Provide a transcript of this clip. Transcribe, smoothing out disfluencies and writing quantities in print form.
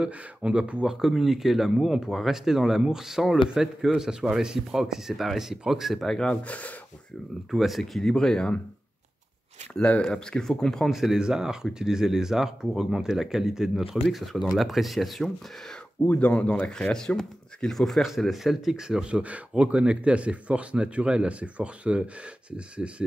qu'on doit pouvoir communiquer l'amour, on pourra rester dans l'amour sans le fait que ça soit réciproque. Si c'est pas réciproque, c'est pas grave. Tout va s'équilibrer, hein. Là, ce qu'il faut comprendre, c'est les arts, utiliser les arts pour augmenter la qualité de notre vie, que ce soit dans l'appréciation ou dans la création. Ce qu'il faut faire, c'est la celtique, c'est se reconnecter à ses forces naturelles, à ses forces,